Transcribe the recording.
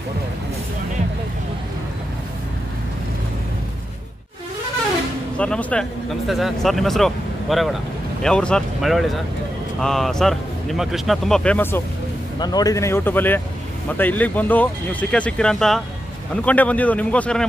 Sir ನಮಸ್ತೆ. ನಮಸ್ತೆ sir. Sir ನಿಮ್ಮ ಹೆಸರು? ಬೋರೇಗೌಡ. ಯಾವ ಊರು ಸರ್? ಮಳವಳ್ಳಿ ಸರ್. ಸರ್ ನಿಮ್ಮ ಕೃಷ್ಣ ತುಂಬ ಫೇಮಸ್ಸು, ನಾನು ನೋಡಿದ್ದೀನಿ ಯೂಟ್ಯೂಬಲ್ಲಿ. ಮತ್ತು ಇಲ್ಲಿಗೆ ಬಂದು ನೀವು ಸಿಕ್ಕೇ ಸಿಗ್ತೀರಾ ಅಂತ ಅಂದ್ಕೊಂಡೇ ಬಂದಿದ್ದು, ನಿಮಗೋಸ್ಕರನೇ.